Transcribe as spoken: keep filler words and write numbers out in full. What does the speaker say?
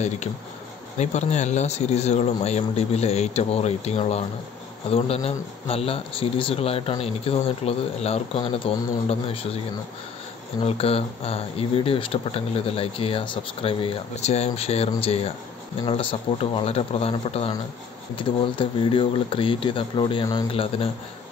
ആയിരിക്കും. ഈ പറഞ്ഞ എല്ലാ സീരീസുകളും I M D ബിയിലെ എയ്റ്റ് അബോവ് റേറ്റിംഗുള്ളതാണ്. അതുകൊണ്ട് തന്നെ നല്ല സീരീസുകളായിട്ടാണ് എനിക്ക് തോന്നിയിട്ടുള്ളത്. എല്ലാവർക്കും അങ്ങനെ തോന്നുന്നുണ്ടെന്ന് വിശ്വസിക്കുന്നു. നിങ്ങൾക്ക് ഈ വീഡിയോ ഇഷ്ടപ്പെട്ടെങ്കിൽ ഇത് ലൈക്ക് ചെയ്യുക, സബ്സ്ക്രൈബ് ചെയ്യുക, തീർച്ചയായും ഷെയറും ചെയ്യുക. നിങ്ങളുടെ സപ്പോർട്ട് വളരെ പ്രധാനപ്പെട്ടതാണ്. എനിക്കിതുപോലത്തെ വീഡിയോകൾ ക്രിയേറ്റ് ചെയ്ത് അപ്ലോഡ് ചെയ്യണമെങ്കിൽ അതിന്.